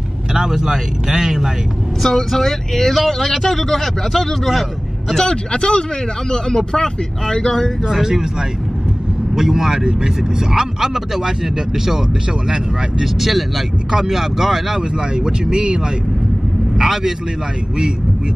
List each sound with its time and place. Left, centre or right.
0.3 s speech: right
2.0 s speech: centre
5.1 s speech: left
5.5 s speech: left
8.0 s speech: centre
12.4 s speech: right
13.0 s speech: centre
14.8 s speech: right
16.7 s a man's voice: centre